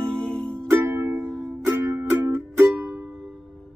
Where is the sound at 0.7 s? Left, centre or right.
Right.